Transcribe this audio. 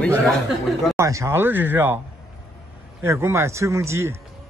没钱，我买啥了这是啊？哎，给我买吹风机。